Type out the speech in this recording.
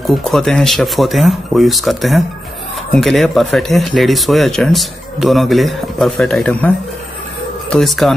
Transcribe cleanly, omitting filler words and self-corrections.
Cook होते हैं, chef होते हैं, वो यूज़ करते हैं, उनके लिए परफेक्ट है। लेडीज हो या जेंट्स, दोनों के लिए परफेक्ट आइटम है। तो इसका।